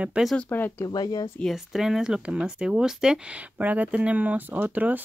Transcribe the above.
Pesos para que vayas y estrenes lo que más te guste. Por acá tenemos otros.